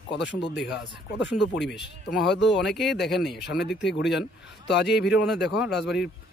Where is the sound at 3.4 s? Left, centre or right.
Left.